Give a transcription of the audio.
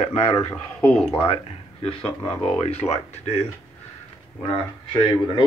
That matters a whole lot. Just something I've always liked to do. When I shave with an